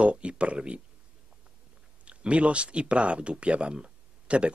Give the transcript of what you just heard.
101. Milost i pravdu pjevam, Tebe,